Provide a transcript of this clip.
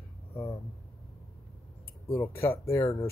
Little cut there, and there's